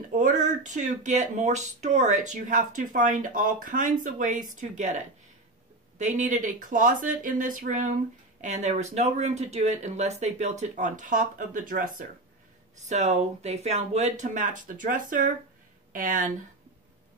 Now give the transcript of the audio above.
In order to get more storage, you have to find all kinds of ways to get it. They needed a closet in this room, and there was no room to do it unless they built it on top of the dresser. So they found wood to match the dresser, and